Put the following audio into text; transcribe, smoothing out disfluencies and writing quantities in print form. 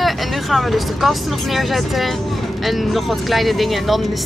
En nu gaan we dus de kasten nog neerzetten. En nog wat kleine dingen. En dan is